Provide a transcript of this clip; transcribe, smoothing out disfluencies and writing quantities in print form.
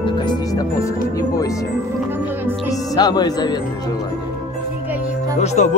Коснись до посоха, не бойся. Самое заветное желание. Ну что,